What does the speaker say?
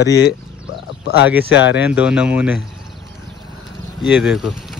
और ये आगे से आ रहे हैं दो नमूने, ये देखो।